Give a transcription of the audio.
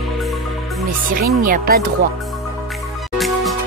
Mais Cyril n'y a pas droit.